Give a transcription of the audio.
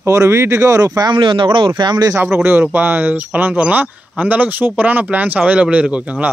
ஒரு வீட்டுக்கு ஒரு ஃபேமிலி வந்தால் கூட ஒரு ஃபேமிலியே சாப்பிடக்கூடிய ஒரு பழம்னு சொல்லலாம். அந்தளவுக்கு சூப்பரான பிளான்ஸ் அவைலபிள் இருக்குது, ஓகேங்களா.